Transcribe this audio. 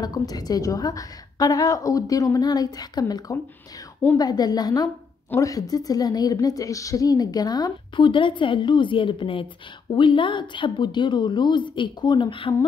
راكم تحتاجوها، قرعه وديروا منها راهي تحكم لكم. ومن بعد لهنا رحت زدت لهنا يا البنات 20 غرام بودره تاع اللوز يا البنات، ولا تحبوا ديروا لوز يكون محمص.